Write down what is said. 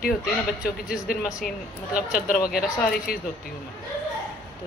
होती है ना बच्चों की, जिस दिन मशीन मतलब चादर वगैरह सारी चीज़ धोती हूँ मैं। तो।